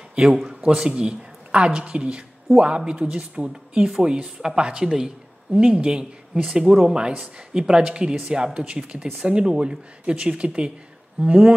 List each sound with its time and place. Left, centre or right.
0.1 s a man's voice: right
2.5 s a woman's voice: centre
2.8 s speech: right
6.3 s speech: right
6.7 s speech: centre